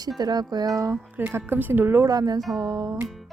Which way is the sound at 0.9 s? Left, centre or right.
Right.